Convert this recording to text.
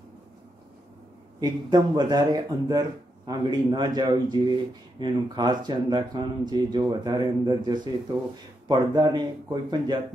એકદમ વધારે અંદર આંગળી ન જવી જોઈએ, એનું ખાસ ધ્યાન રાખવાનું છે. જો વધારે અંદર જશે તો પડદાને કોઈ પણ જાતનું.